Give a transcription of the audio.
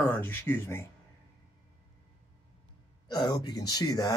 Excuse me. I hope you can see that.